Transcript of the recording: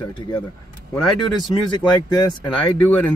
Together. When I do this music like this, and I do it in